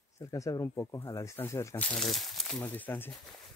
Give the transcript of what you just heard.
Se alcanza a ver un poco, a la distancia se alcanza a ver más distancia.